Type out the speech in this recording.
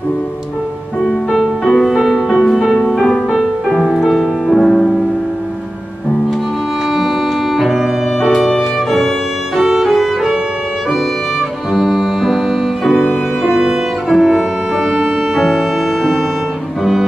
(no speech)